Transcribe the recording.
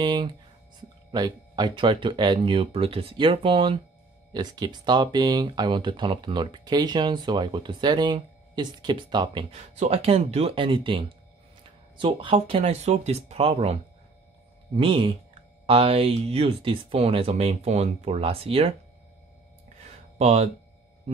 Like I try to add new Bluetooth earphone, it keeps stopping. I want to turn off the notification, so I go to setting, it keeps stopping. So I can't do anything. So how can I solve this problem? Me, I use this phone as a main phone for last year, but